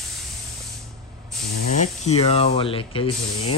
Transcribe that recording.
Qué óvole, qué diferencia.